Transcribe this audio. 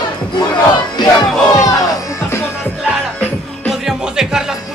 1, tiempo. Dejar las putas cosas claras. Podríamos dejar las